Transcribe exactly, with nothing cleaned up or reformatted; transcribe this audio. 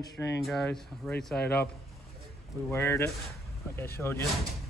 Strain, guys, right side up. We wired it like I showed you.